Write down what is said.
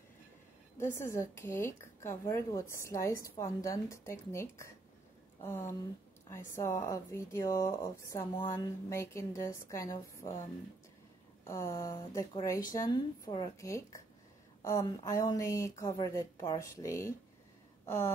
This is a cake covered with sliced fondant technique. I saw a video of someone making this kind of decoration for a cake. I only covered it partially.